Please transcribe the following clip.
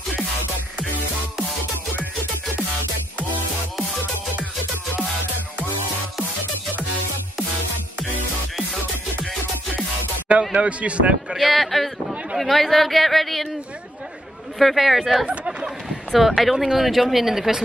No, no excuses now. Gotta go. Yeah, we might as well get ready and prepare ourselves. So I don't think I'm going to jump in the Christmas.